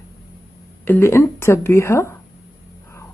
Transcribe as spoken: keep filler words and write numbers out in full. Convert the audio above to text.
اللي أنت تبيها.